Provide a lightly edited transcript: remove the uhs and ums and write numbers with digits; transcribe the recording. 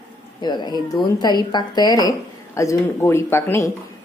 हे बघा, हे दोन तारी पाक तयार आहे, अजून गोळी पाक नाही.